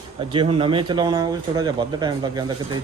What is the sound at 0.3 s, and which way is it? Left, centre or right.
Speech, centre.